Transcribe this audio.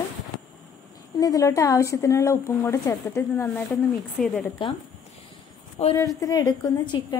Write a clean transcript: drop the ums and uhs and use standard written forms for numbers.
ഇനി ഇതിലോട്ട് ആവശ്യത്തിനുള്ള ഉപ്പും കൂടെ ചേർത്തിട്ട് ഇത് നന്നായിട്ടൊന്ന് മിക്സ് ചെയ്തെടുക്കാം. ഓരോരുത്തരും എടുക്കുന്ന ചിക്കൻ.